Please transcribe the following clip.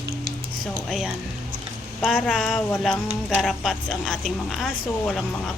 So, ayan. Para walang garapats ang ating mga aso, walang mga